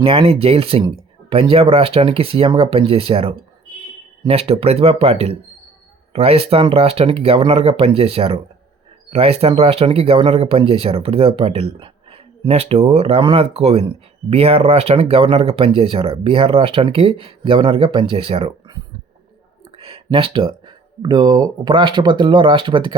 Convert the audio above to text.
జ్ఞాని జైల్ సింగ్ పంజాబ్ రాష్ట్రానికి సీఎంగా పనిచేశారు. నెక్స్ట్ ప్రతిభా పాటిల్ రాజస్థాన్ రాష్ట్రానికి గవర్నర్గా పనిచేశారు. రాజస్థాన్ రాష్ట్రానికి గవర్నర్గా పనిచేశారు ప్రతిభా పాటిల్. నెక్స్ట్ రామ్నాథ్ కోవింద్ బీహార్ రాష్ట్రానికి గవర్నర్గా పనిచేశారు. బీహార్ రాష్ట్రానికి గవర్నర్గా పనిచేశారు. నెక్స్ట్ ఇప్పుడు ఉపరాష్ట్రపతుల్లో రాష్ట్రపతి.